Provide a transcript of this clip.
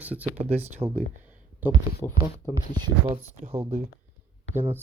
Це по 10 голди. Тобто, по фактам 1020 голди. Я на